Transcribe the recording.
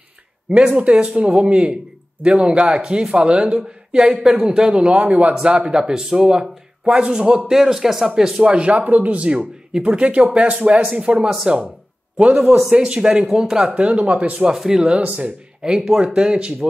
Mesmo texto, não vou me delongar aqui falando, e aí perguntando o nome, o WhatsApp da pessoa, quais os roteiros que essa pessoa já produziu e por que que eu peço essa informação. Quando vocês estiverem contratando uma pessoa freelancer, é importante